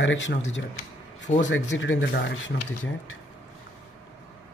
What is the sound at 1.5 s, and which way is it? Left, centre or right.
Speech, left.